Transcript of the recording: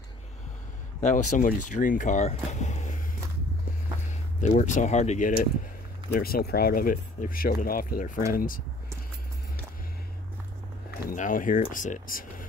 That was somebody's dream car. They worked so hard to get it. They were so proud of it. They showed it off to their friends. And now here it sits.